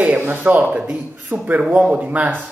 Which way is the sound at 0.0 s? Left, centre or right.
Right.